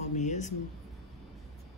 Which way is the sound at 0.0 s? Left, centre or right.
Centre.